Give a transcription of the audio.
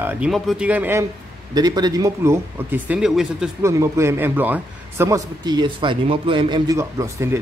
53 mm daripada 50. Okey, standard waist 110 50 mm block. Sama seperti EX5, 50 mm juga block standard.